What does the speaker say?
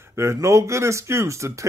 There's no good excuse to